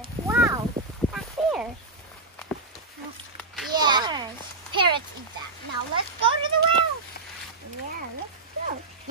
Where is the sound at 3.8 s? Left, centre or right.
Centre.